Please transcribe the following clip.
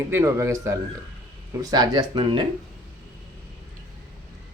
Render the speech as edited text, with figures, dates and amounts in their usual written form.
దీన్ని ఉపయోగిస్తారండి. ఇప్పుడు స్టార్ట్ చేస్తున్నానండి.